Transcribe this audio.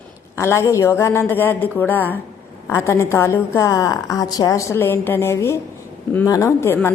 అలాగే యోగానంద్ గారిది కూడా అతని తాలూకా ఆ చేష్టలు ఏంటనేవి మన.